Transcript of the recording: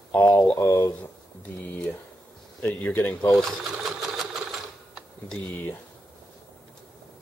All of the, you're getting both the